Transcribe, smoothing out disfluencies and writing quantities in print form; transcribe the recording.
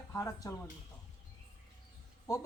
ಹಾಡಕ್ಕೆ ಚಾಲು ಮಾಡಿಬಿಡ್ತಾವೆ. ಒಬ್ಬ.